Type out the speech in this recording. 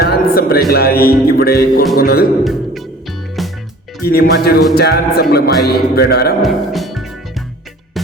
Chance ബ്രേക്കിലായി ഇവിടെ കൊടുക്കുന്നത്. ഇനി മറ്റൊരു ചാൻസ് നമ്പറുമായി വരാം.